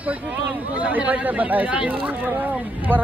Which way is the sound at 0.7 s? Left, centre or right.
Right.